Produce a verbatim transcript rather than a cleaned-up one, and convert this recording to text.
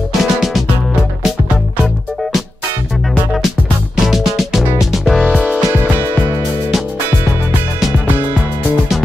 (no speech)